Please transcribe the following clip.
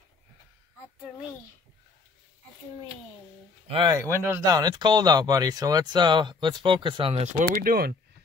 After me. After me. All right, windows down. It's cold out, buddy. So let's focus on this. What are we doing?